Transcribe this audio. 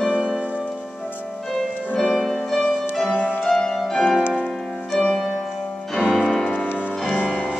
(no speech)